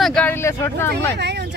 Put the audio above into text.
गाडीले छोड्छ हामीलाई।